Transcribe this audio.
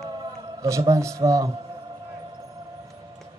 Proszę Państwa.